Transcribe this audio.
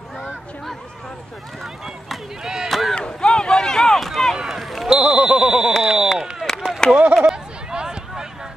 No, Chandler just caught a touchdown. Go, buddy, go! Oh! Whoa!